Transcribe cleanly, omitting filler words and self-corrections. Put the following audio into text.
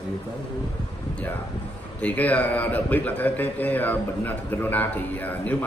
Dạ. Thì cái được biết là cái bệnh thần kinh zona thì nếu mà.